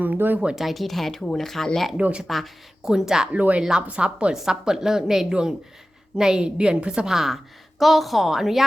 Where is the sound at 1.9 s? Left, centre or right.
Centre.